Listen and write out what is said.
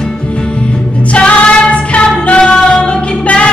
The time's come, no looking back.